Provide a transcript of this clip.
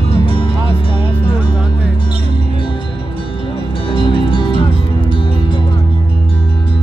Asta, ascultă, atent.